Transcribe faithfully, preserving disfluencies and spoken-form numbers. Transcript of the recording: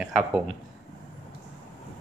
นะครับผม